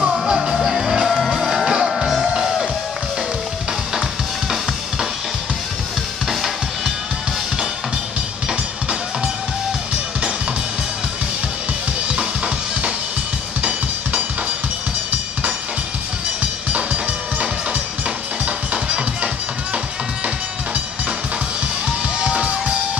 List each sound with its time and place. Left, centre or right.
0.0 s music: centre
1.1 s music: centre
1.5 s music: centre
6.2 s drum kit: centre
13.6 s music: right
16.7 s music: right
22.2 s music: right